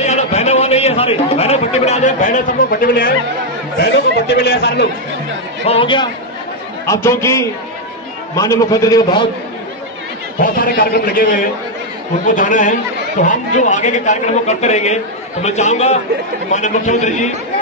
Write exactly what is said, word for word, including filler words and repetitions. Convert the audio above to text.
बहनें वहां नहीं है, सारी बहनें भट्टी में आ जाए, बहनें सब लोग भट्टी में ले आए, बहनों को भट्टी में ले आए सारे लोग। हाँ हो गया। अब चूंकि माननीय मुख्यमंत्री जी को बहुत बहुत सारे कार्यक्रम लगे हुए हैं, उनको जाना है, तो हम जो आगे के कार्यक्रम को करते रहेंगे। तो मैं चाहूंगा कि माननीय मुख्यमंत्री जी।